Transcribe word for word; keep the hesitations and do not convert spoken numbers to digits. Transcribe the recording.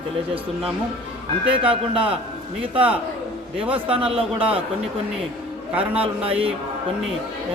తెలియజేస్తున్నాము. అంతేకాకుండా మిగతా దేవస్థానాల్లో కూడా కొన్ని కొన్ని కారణాలు ఉన్నాయి. కొన్ని.